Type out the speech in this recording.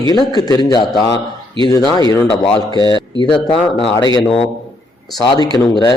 இலக்கு தெரிஞ்சாதான் இதுதான் என்னோட வாழ்க்கை, இதைத்தான் நான் அடையணும், சாதிக்கணுங்கிற.